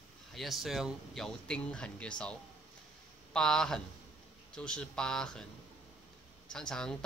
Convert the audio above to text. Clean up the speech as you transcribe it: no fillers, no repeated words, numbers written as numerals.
係一雙有釘痕嘅手，疤痕就是疤痕，常常。